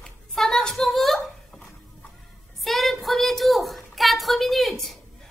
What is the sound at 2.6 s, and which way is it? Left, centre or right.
A woman's voice, centre.